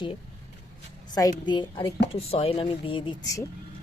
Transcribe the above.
Side দিয়ে আর একটু soil আমি দিয়ে দিচ্ছি।